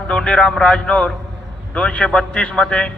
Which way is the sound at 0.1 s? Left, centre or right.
Centre.